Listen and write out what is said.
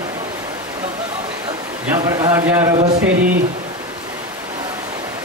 Yang berbahagia Robert Steady.